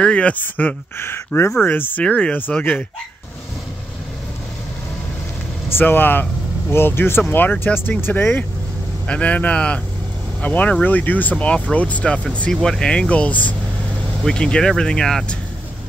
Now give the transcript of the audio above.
Serious. River is serious. Okay. So we'll do some water testing today, and then I want to really do some off-road stuff and see what angles we can get everything at.